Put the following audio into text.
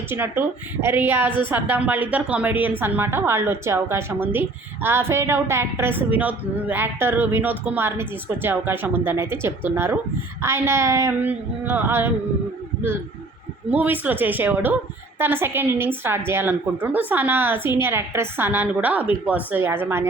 వచ్చినట్టు రియాజ్, సద్దాం వాళ్ళిద్దరు కామెడియన్స్ అనమాట, వాళ్ళు వచ్చే అవకాశం ఉంది. Fade out actor Vinod కుమార్ని తీసుకొచ్చే అవకాశం ఉందని అయితే చెప్తున్నారు. ఆయన మూవీస్లో చేసేవాడు, తన second innings start చేయాలనుకుంటుండు. Sana, senior actress సనాని కూడా బిగ్ బాస్ యాజమాన్యం.